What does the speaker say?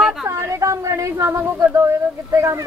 आप सारे काम गणेश मामा को कर दोगे तो कितने काम।